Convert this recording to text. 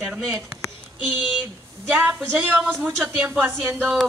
Internet. Y ya, pues ya llevamos mucho tiempo haciendo